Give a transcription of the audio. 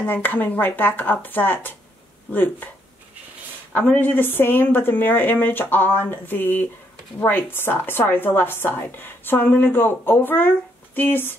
And then coming right back up that loop. I'm going to do the same, but the mirror image on the right side, sorry, the left side. So I'm going to go over these.